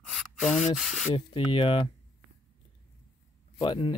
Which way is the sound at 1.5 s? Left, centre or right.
Left.